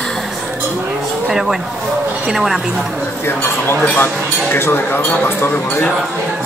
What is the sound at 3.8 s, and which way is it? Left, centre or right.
Speech, left.